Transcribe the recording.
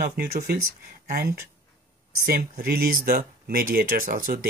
Of neutrophils and same release the mediators also.